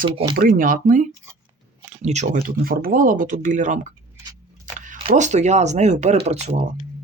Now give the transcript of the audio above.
Цілком прийнятний. Нічого я тут не фарбувала, бо тут білі рамки. Просто я з нею перепрацювала.